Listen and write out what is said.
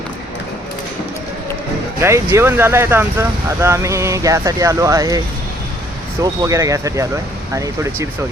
काही जेवण झालं आहे आता आमचं. आता आम्ही घ्यायसाठी आलो आहे, सोप वगैरे घ्यायसाठी आलो आहे आणि थोडे चिप्स वगैरे.